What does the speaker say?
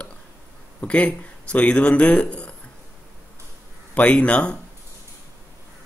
Okay, so இது வந்து பைனா.